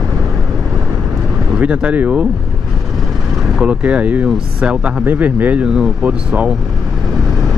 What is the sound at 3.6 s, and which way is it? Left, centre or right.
Speech, centre.